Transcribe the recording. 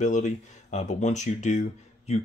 Ability, but once you do, you